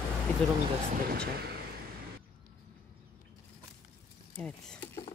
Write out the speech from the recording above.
Bir durum göstereceğim. Evet.